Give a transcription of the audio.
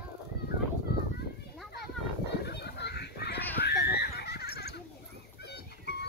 Not that high.